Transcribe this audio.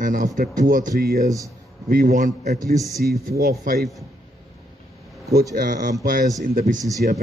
And after 2 or 3 years, we want at least see 4 or 5 coach umpires in the BCCI.